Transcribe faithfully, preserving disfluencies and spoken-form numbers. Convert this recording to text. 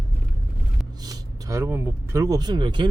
자, 여러분, 뭐 별거 없습니다. 괜히.